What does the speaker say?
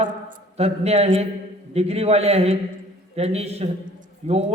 तज्ज्ञ आहेत, डिग्रीवाले आहेत, त्यांनी.